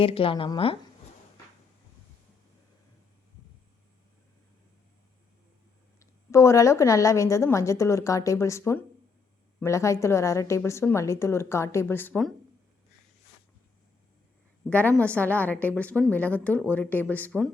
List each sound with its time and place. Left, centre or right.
0.0 s a woman's voice: left
6.0 s a woman's voice: centre
14.7 s a woman's voice: centre